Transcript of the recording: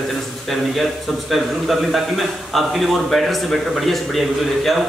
Channel subscribe नहीं किया subscribe जरूर कर लें, ताकि मैं आपके लिए और बेटर से बेटर, बढ़िया से बढ़िया वीडियो लेके आऊँ।